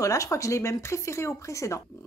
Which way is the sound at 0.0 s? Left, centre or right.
Left.